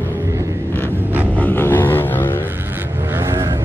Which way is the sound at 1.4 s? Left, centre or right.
Left.